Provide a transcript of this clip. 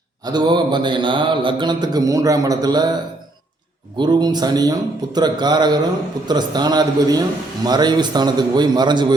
அதுபோக பார்த்தீங்கன்னா லக்னத்துக்கு 3ஆம் இடத்துல குருவும் சனியும் புத்திர காரகரும் புத்திர ஸ்தானாதிபதியும் மறைவு ஸ்தானத்துக்கு போய் மறைஞ்சு போய்.